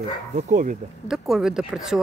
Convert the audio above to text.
До ковіда. До ковіда працював.